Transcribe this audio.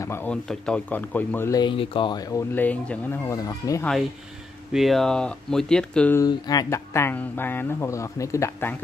ឲ្យអូនតូចតូចគាត់អង្គុយមើលលេងឬក៏ឲ្យអូនលេងអញ្ចឹងណាបងប្អូនទាំងអស់គ្នា។ ហើយវាមួយទៀតគឺអាចដាក់តាំងបានណាបងប្អូនទាំងអស់គ្នាគឺដាក់តាំង។